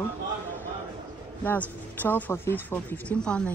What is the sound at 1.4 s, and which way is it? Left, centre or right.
Speech, centre.